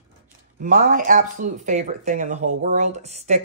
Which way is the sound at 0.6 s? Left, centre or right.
Right.